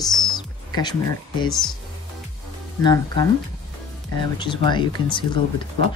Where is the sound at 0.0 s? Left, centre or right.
Centre.